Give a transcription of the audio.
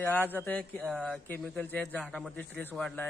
आज आता केमिकलच्या झाडामध्ये स्ट्रेस वाढला.